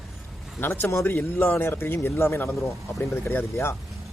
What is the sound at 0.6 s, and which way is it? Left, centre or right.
Speech, left.